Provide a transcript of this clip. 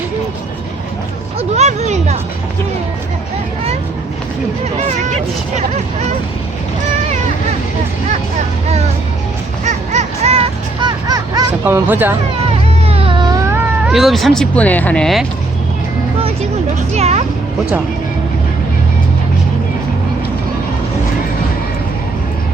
어, 노래 부른다. 잠깐만 보자. 7시 30분에 하네. 어, 지금 몇 시야? 보자.